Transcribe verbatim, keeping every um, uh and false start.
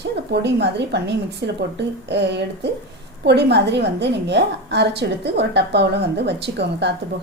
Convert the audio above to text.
அதை பொடி மாதிரி பண்ணி மிக்சியில் போட்டு எடுத்து பொடி மாதிரி வந்து நீங்கள் அரைச்சி எடுத்து ஒரு டப்பாவில் வந்து வச்சுக்கோங்க, காற்று போக.